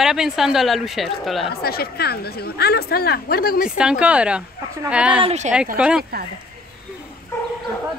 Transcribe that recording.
Ora pensando alla lucertola. La sta cercando, secondo me. Ah no, sta là, guarda come Ci sta ancora? Faccio una foto alla lucertola, eccola. Aspettate. Una foto.